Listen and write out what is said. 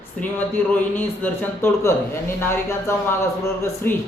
श्रीमती रोहिणी सुदर्शन तोडकर यांनी नागरिकांचा मागासवर्ग श्री.